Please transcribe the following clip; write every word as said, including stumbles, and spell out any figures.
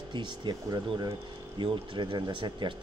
Artisti e curatore di oltre trentasette artisti.